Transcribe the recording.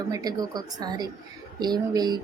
ఆటోమేటిక్గా ఒక్కొక్కసారి ఏమి.